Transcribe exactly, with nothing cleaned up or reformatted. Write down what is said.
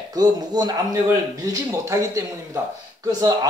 그 무거운 압력을 밀지 못하기 때문입니다. 그래서.